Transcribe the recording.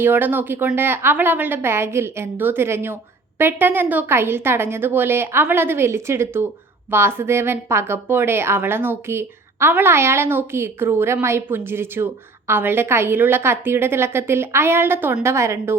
കൈയോടെ നോക്കിക്കൊണ്ട് അവൾ അവളുടെ ബാഗിൽ എന്തോ തിരഞ്ഞു. പെട്ടെന്നെന്തോ കയ്യിൽ തടഞ്ഞതുപോലെ അവൾ അത് വലിച്ചെടുത്തു. വാസുദേവൻ പകപ്പോടെ അവളെ നോക്കി. അവൾ അയാളെ നോക്കി ക്രൂരമായി പുഞ്ചിരിച്ചു. അവളുടെ കയ്യിലുള്ള കത്തിയുടെ തിളക്കത്തിൽ അയാളുടെ തൊണ്ട വരണ്ടു.